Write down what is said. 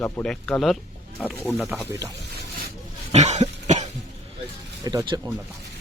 কাপড় এক কালার, আর ওড়নাটা হবে এটা, এটা হচ্ছে ওড়নাটা।